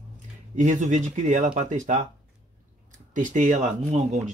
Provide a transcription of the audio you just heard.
E resolvi adquirir ela para testar. Testei ela num longão de